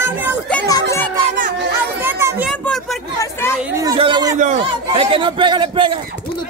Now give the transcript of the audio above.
A usted también, cama. A usted también por ser. Inicio de Windows. El que no pega, le pega.